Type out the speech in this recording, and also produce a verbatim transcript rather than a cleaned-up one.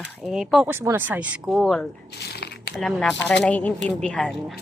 Eh, focus muna sa school. Alam na, para naiintindihan.